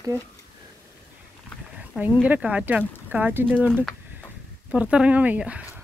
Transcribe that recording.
Okay, ഭയങ്കര കാറ്റാണ്. കാറ്റിന്റെതുകൊണ്ട് പുറത്തിറങ്ങാൻ വയ്യ.